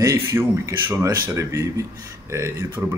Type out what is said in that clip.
Nei fiumi che sono esseri vivi, il problema.